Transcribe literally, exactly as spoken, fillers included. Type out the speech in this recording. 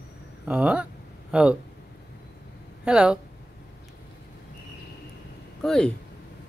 Oh. Oh. Hello. Oi.